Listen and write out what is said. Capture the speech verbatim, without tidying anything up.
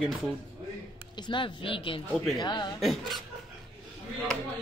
Vegan food. It's not vegan. Open it. Duh.